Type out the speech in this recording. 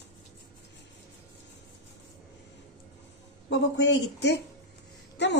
Baba koya gitti. Değil mi?